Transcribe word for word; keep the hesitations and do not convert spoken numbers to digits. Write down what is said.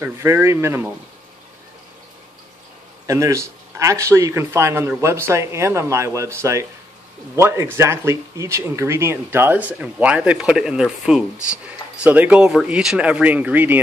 They're very minimum. And there's actually, you can find on their website and on my website what exactly each ingredient does and why they put it in their foods. So they go over each and every ingredient.